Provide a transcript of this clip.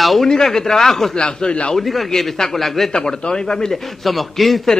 La única que trabajo, soy la única que me saco la cresta por toda mi familia. Somos 15.